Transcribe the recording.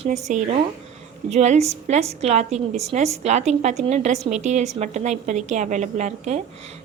செய்கிறோம். Jewels plus clothing business. Clothing பார்த்திங்கன்னா dress materials மட்டும்தான் இப்போதைக்கு அவைலபிளாக இருக்குது.